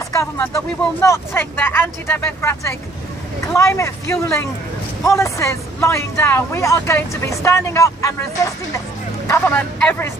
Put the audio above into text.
Government that we will not take their anti-democratic, climate-fueling policies lying down. We are going to be standing up and resisting this government every